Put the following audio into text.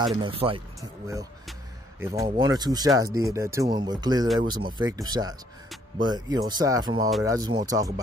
In that fight. Well, if on one or two shots did that to him, but clearly there were some effective shots. But, you know, aside from all that, I just want to talk about